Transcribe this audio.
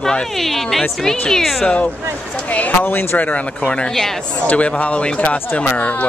Hi, nice to meet you. So, Halloween's right around the corner. Yes. Do we have a Halloween costume or what?